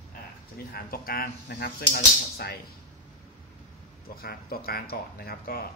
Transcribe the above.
จะมีฐานตัวกลางนะครับ ซึ่งเราจะใส่ ตัวกลางก่อนนะครับ ก็